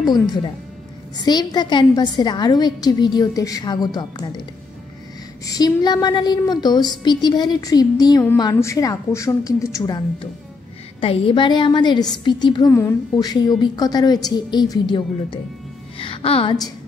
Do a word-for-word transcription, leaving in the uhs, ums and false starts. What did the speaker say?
বন্ধুরা, save the ক্যানভাসের আরও একটি ভিডিওতে স্বাগত আপনাদের। সিমলা মানালির মতো স্পিতি ভ্যালি ট্রিপ নিয়েও মানুষের আকর্ষণ কিন্তু চূড়ান্ত। তাই এবারে আমাদের স্পিতি ভ্রমণ ও সেই অভিজ্ঞতা রয়েছে এই ভিডিওগুলোতে। আজ।